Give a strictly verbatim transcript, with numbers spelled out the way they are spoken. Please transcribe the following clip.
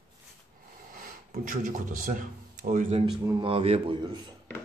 Bu çocuk odası. O yüzden biz bunu maviye boyuyoruz.